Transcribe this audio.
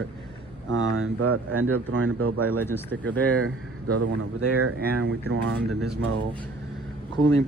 But I ended up throwing a Built by Legend sticker there, the other one over there, and we threw on the Nismo cooling.